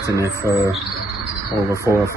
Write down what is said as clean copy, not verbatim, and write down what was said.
In it for over 4 or